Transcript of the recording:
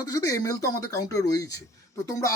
সাথে সাথে এমএল তো আমাদের কাউন্টারে রয়েইছে। তো তোমরা।